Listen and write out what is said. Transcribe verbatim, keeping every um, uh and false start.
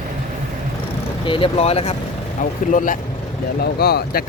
โอเคเรียบร้อยแล้วครับ เอาขึ้นรถแล้ว เดี๋ยวเราก็จะ